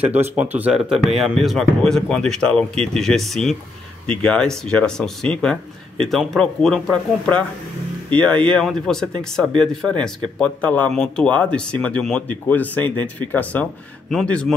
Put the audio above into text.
2.0 também é a mesma coisa quando instala um kit G5 de gás, geração 5, né? Então procuram para comprar. E aí é onde você tem que saber a diferença, porque pode estar lá amontoado em cima de um monte de coisa sem identificação, não desmancha.